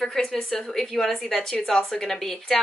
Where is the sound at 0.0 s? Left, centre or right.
Centre.